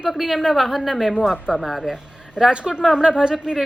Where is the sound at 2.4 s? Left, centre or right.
Centre.